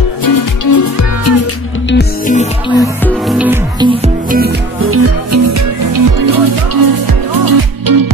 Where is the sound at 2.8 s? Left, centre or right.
Centre.